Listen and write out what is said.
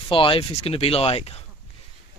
5 is going to be like.